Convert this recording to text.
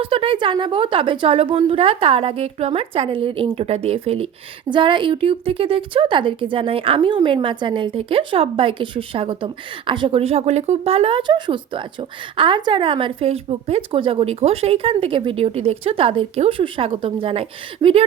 সমস্তটাই জানাবো, তবে চলো বন্ধুরা, তার আগে একটু আমার চ্যানেলের ইন্ট্রোটা দিয়ে ফেলি। যারা ইউটিউব থেকে দেখছো তাদেরকে জানাই আমি ওমের মা চ্যানেল থেকে সবাইকে সুস্বাগতম। আশা করি সকলে খুব ভালো আছো, সুস্থ আছো। আর যারা আমার ফেসবুক পেজ কোজাগরী ঘোষ এইখান থেকে ভিডিওটি দেখছো তাদেরকেও সুস্বাগতম জানাই। ভিডিও।